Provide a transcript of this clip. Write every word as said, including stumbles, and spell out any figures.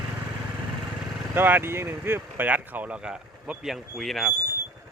แต่ว่าดีอย่างหนึ่งคือประหยัดเขาแล้วก็บ่เปลียงปุ๋ยนะครับ